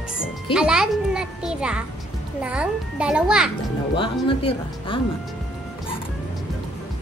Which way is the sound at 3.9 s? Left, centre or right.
Centre.